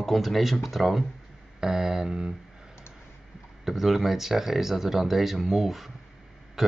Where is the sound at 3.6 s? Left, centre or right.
Centre.